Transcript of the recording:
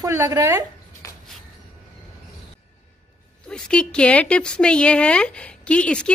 लग रहा है। तो इसकी केयर टिप्स में ये है कि इसकी